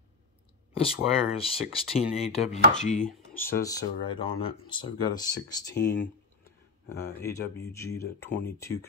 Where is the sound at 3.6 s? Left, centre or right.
Centre.